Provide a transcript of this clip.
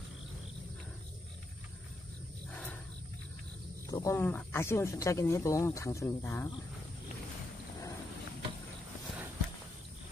조금 아쉬운 숫자긴 해도 장수입니다.